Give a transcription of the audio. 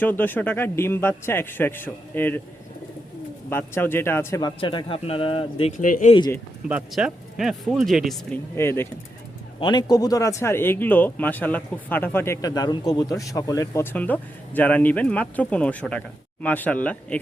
1400 টাকা, ডিম বাচ্চা 100 100। এর বাচ্চাও যেটা আছে, বাচ্চাটাকে আপনারা দেখলে এই যে বাচ্চা, হ্যাঁ, full jade spring. এই দেখেন অনেক কবুতর আছে। আর এগুলো মাশাআল্লাহ খুব ফাটাফাটি একটা দারুণ কবুতর, সকলের পছন্দ। যারা নেবেন মাত্র 1500 টাকা মাশাআল্লাহ।